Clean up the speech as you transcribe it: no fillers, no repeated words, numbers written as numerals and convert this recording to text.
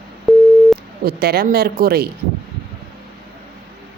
ഉത്തരം മെർക്കുറി.